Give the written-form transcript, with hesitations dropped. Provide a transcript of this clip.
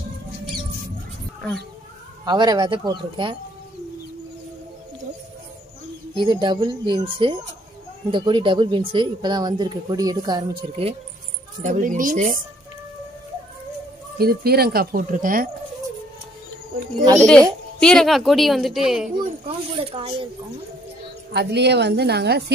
அவரை விதை போட்டிருக்கேன். இது டபுள் பீன்ஸு. இந்த கொடி டபுள் பீன்ஸு இப்போ தான் வந்திருக்கு, கொடி எடுக்க ஆரம்பிச்சிருக்கு. Double beans. இது பீரங்காய் போட்டிருக்கேன். இது பீரங்காய் கொடி வந்துட்டு அதுலேயே வந்து நாங்கள்.